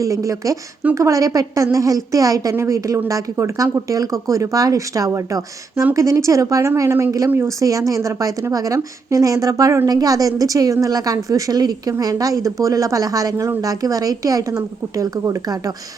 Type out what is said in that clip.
ഇല്ലെങ്കിലൊക്കെ നമുക്ക് വളരെ പെട്ടെന്ന് ഹെൽത്തി ആയിട്ട് തന്നെ വീട്ടിൽ ഉണ്ടാക്കി കൊടുക്കാം. കുട്ടികൾക്കൊക്കെ ഒരുപാട് ഇഷ്ടമാവും കേട്ടോ. നമുക്കിതിന് ചെറുപഴം വേണമെങ്കിലും യൂസ് ചെയ്യാം നേന്ത്രപ്പഴത്തിന് പകരം. ഇനി നേന്ത്രപ്പഴം ഉണ്ടെങ്കിൽ അതെന്ത് ചെയ്യും എന്നുള്ള കൺഫ്യൂഷനിലിരിക്കും വേണ്ട. ഇതുപോലുള്ള പലഹാരങ്ങൾ ഉണ്ടാക്കി വെറൈറ്റി ആയിട്ട് നമുക്ക് കുട്ടികൾക്ക് കൊടുക്കാം കേട്ടോ.